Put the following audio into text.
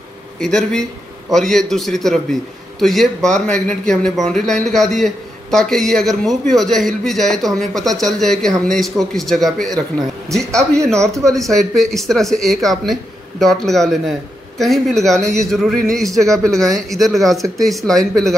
इधर भी और ये दूसरी तरफ भी। तो ये बार मैग्नेट की हमने बाउंड्री लाइन लगा दी है ताकि ये अगर मूव भी हो जाए, हिल भी जाए, तो हमें पता चल जाए कि हमने इसको किस जगह पे रखना है। जी अब ये नॉर्थ वाली साइड पे इस तरह से एक आपने डॉट लगा लेना है, कहीं भी लगा लें, ये ज़रूरी नहीं इस जगह पे लगाएं, इधर लगा सकते हैं, इस लाइन पे लगा।